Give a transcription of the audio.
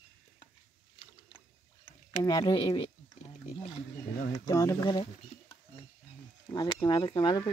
Kemaru ibi. Kemaru pegere. Kemaru, kemaru, kemaru.